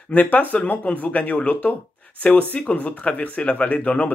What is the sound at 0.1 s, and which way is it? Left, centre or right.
Speech, left.